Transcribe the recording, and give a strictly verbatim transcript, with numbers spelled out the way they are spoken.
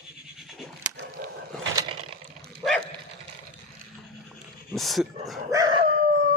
Miss.